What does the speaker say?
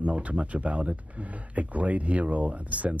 Know too much about it. A great hero in the sense.